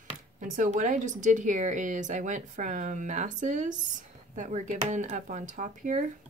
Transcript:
And so what I just did here is I went from masses that were given up on top here.